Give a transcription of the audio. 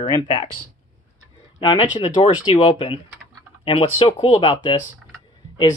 Impacks. Now I mentioned the doors do open, and what's so cool about this is